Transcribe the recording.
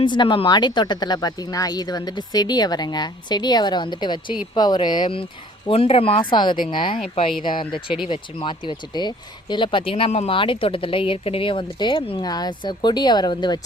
நம்ம மாடி தோட்டத்தில் பார்த்திங்கன்னா இது வந்துட்டு செடி அவரைங்க. செடி அவரை வந்துட்டு வச்சு இப்போ ஒரு 1.5 மாதம் ஆகுதுங்க. இப்போ இதை அந்த செடி வச்சு மாற்றி வச்சுட்டு இதில் பார்த்திங்கன்னா நம்ம மாடி தோட்டத்தில் ஏற்கனவே வந்துட்டு கொடி அவரை வந்து வச்சு.